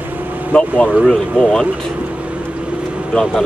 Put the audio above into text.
Not what I really want, but I've got